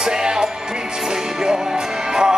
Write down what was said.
Peacefully your heart.